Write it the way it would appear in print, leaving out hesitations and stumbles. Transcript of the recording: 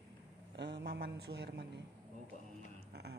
Maman Suherman nih. Oh, Pak Maman.